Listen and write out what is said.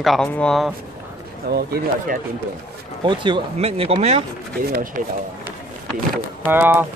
咁啊！係喎，幾點有車？1點半。好似咩？你講咩啊？幾點有車走啊？點半。係啊。